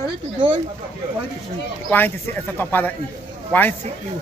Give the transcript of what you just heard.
42, 45. 45, essa topada aí. 45.